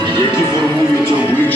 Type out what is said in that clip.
Які формують обличчя.